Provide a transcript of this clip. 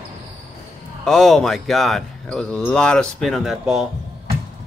Oh my God, that was a lot of spin on that ball.